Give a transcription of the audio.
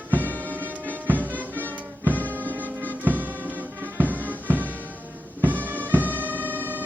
(no speech)